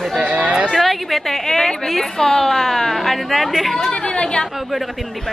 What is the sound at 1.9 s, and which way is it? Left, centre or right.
A woman's voice, centre.